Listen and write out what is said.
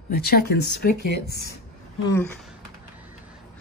They're checking spigots.